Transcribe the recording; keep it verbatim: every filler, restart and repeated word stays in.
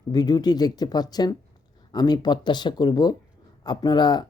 ভিডিওটি দেখতে পাচ্ছেন, আমি প্রত্যাশা করব আপনারা।